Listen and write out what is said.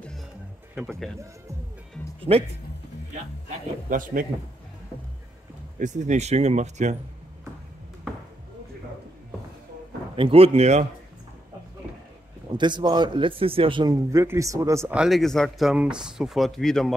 Campercan. Schmeckt? Ja, danke. Lass schmecken. Ist es nicht schön gemacht hier? Einen guten, ja. Und das war letztes Jahr schon wirklich so, dass alle gesagt haben, sofort wieder.